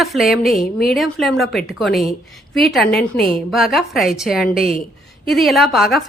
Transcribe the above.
ఫ్లేమ్ని మీడియం ఫ్లేమ్లో పెట్టుకొని వీటన్నింటినీ బాగా ఫ్రై చేయండి. ఇది ఇలా బాగా